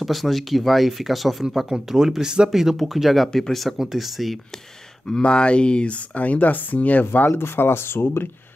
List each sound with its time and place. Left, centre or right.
0.0 s speech: centre
5.0 s speech: centre
7.1 s speech: left